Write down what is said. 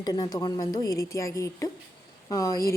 ತೊಗೊಂಡು ಬಂದು ಈ ರೀತಿಯಾಗಿ ಇಟ್ಟು ಈ.